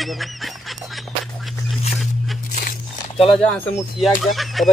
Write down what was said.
चला जा, ऐसे मुठिया जा।